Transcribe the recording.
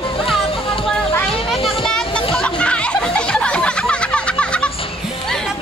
Tahimik ang lahat ng kumakain.